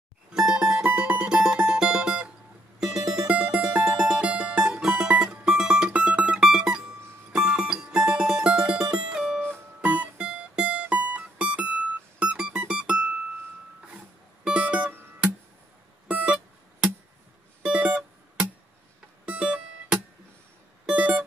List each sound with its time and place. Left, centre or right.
0.3 s mandolin: centre
2.8 s music: centre
14.4 s music: centre
16.1 s music: centre
17.6 s music: centre